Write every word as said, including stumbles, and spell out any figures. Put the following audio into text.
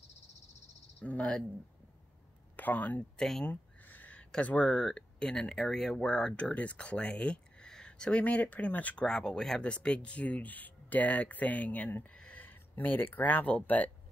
mud pond thing, 'cause we're in an area where our dirt is clay. So we made it pretty much gravel. We have this big, huge deck thing and made it gravel, but